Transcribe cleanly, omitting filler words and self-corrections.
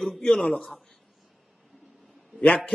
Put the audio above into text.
રૂપિયો ન લખાવે. વ્યાખ્યા.